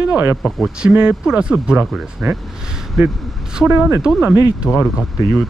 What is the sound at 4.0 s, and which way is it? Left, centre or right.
Speech, centre.